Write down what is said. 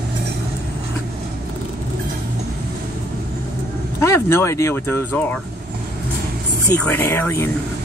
I have no idea what those are. Secret alien.